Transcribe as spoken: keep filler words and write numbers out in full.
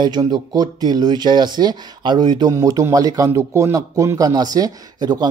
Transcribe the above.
Taijon tu kot te lui jai ase, aru etu motu malik khan tu kon kon khan ase etu khan.